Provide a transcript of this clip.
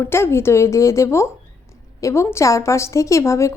ভিতরে দিয়ে দেব এবং চারপাশ থেকে এভাবে।